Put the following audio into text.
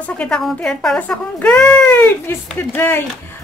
Sakit akong tiyan para sa akong girl. Diyos ko, day.